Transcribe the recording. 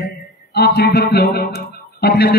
आप सभी भक्त लोग अपने।